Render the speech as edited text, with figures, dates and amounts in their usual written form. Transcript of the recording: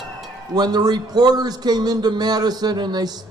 When the reporters came into Madison and they